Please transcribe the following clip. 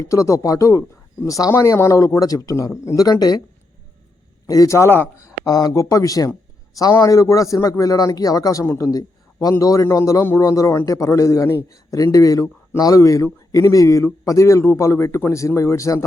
వ్యక్తులతో పాటు సామాన్య మానవులు కూడా చెప్తున్నారు. ఎందుకంటే ఇది చాలా గొప్ప విషయం. సామాన్యులు కూడా సినిమాకి వెళ్ళడానికి అవకాశం ఉంటుంది. 100, 200, 300 అంటే పర్వాలేదు, కానీ 2000, 4000, 8000, 10,000 రూపాయలు పెట్టుకొని సినిమా ఏడ్చేంత.